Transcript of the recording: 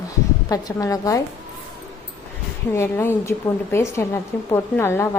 பச்சை மிளகாய், இதெல்லாம் இஞ்சி பூண்டு பேஸ்ட் எல்லாத்தையும் போட்டு நல்லா.